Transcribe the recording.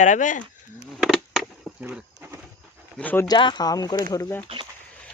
বেড়াবে সোজা হাম করে ধরবে।